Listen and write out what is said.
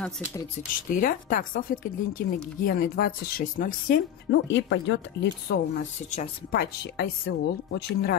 15,34. Так, салфетки для интимной гигиены 26,07. Ну и пойдет лицо у нас сейчас. Патчи Айсеул. Очень нравится.